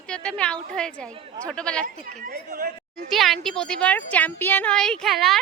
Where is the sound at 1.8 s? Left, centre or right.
Right.